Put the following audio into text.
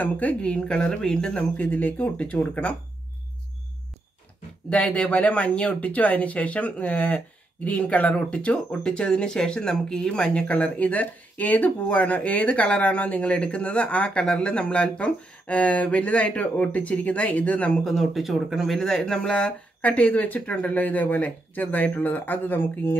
നമുക്ക് green colour വീണ്ടും നമുക്ക് ഇതിലേക്ക് ഒട്ടിച്ചു കൊടുക്കണം. ഇതാ ഇതേപോലെ മഞ്ഞ ഒട്ടിച്ചു. അതിന് ശേഷം ഗ്രീൻ കളർ ഒട്ടിച്ചു. ഒട്ടിച്ചതിന് ശേഷം നമുക്ക് ഈ മഞ്ഞ കളർ, ഇത് ഏത് പൂവാണോ ഏത് കളറാണോ നിങ്ങൾ എടുക്കുന്നത് ആ കളറിൽ നമ്മൾ അല്പം വലുതായിട്ട് ഒട്ടിച്ചിരിക്കുന്ന ഇത് നമുക്കൊന്ന് ഒട്ടിച്ചു കൊടുക്കണം. വലുതായി നമ്മൾ കട്ട് ചെയ്ത് വെച്ചിട്ടുണ്ടല്ലോ ഇതേപോലെ ചെറുതായിട്ടുള്ളത്, അത് നമുക്കിങ്ങനെ.